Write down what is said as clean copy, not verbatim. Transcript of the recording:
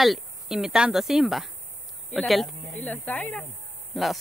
Imitando a Simba. ¿Y la Zaira? La